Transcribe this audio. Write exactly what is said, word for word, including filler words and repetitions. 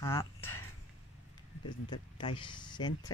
Heart. It's dicentric.